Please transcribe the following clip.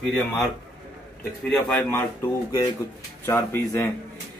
Xperia 5 Mark II के कुछ 4 piece हैं।